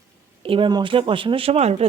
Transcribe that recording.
এবার মশলা কষানোর সময় আলুটা।